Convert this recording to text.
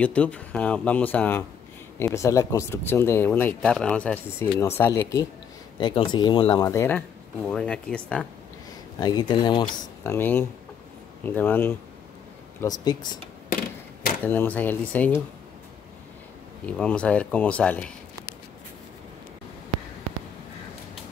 YouTube. Vamos a empezar la construcción de una guitarra. Vamos a ver si nos sale aquí. Ya conseguimos la madera. Como ven, aquí está. Aquí tenemos también donde van los picks. Ya tenemos ahí el diseño. Y vamos a ver cómo sale.